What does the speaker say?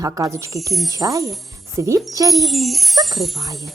Казочки кінчає, світ чарівний закриває.